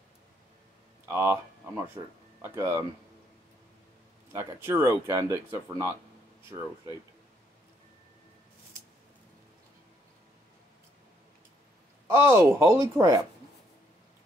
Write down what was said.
I'm not sure. Like a churro kind of, except for not churro shaped. Oh, holy crap.